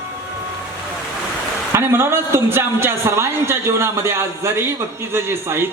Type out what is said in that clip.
आणि म्हणूनच तुमच्या आमच्या सर्वांच्या जीवनामध्ये आज जरी भक्तीचं जे साहित्य.